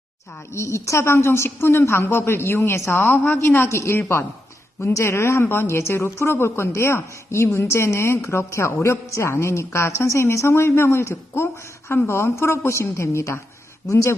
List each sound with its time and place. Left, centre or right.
0.5 s a woman's voice: left
3.0 s a woman's voice: left